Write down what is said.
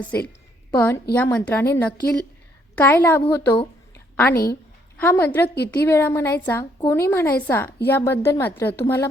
असेल, पण या मंत्राने नक्की काय लाभ होतो आणि हा मंत्र किती वेळा म्हणायचा, कोणी म्हणायचा याबद्दल मात्र तुम्हाला.